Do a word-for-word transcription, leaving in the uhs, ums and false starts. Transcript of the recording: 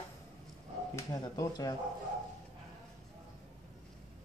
Kê khe thật tốt cho em.